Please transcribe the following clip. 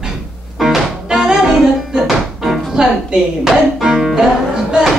哒哒哩哒哒，换你们。